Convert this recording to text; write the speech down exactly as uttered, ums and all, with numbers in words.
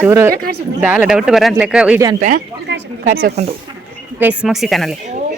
ಚೂರು ದಾಲ ಡೌಟ್ ಬರಂತ ಲೆಕ್ಕ ವಿಡಿಯೋ ಅನ್ಪೆ ಖರ್ಚು ಹಾಕೊಂಡು. ಗೈಸ್, ಮುಗಿಸಿತಾನಲ್ಲಿ.